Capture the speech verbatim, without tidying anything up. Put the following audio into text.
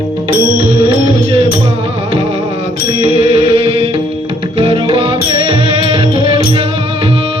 तुझे पात्री करवावे भोजन.